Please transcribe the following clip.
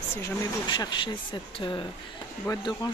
Si jamais vous recherchez cette boîte de